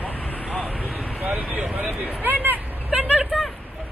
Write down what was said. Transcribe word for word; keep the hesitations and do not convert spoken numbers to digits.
Πάρε δύο, πάρε δύο. Ένα, πέντε λεπτά.